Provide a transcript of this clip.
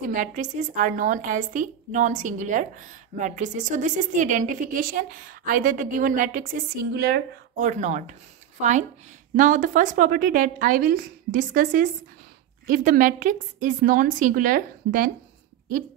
The matrices are known as the nonsingular matrices. So this is the identification, either the given matrix is singular or not. Fine. Now the first property that I will discuss is, if the matrix is non-singular, then it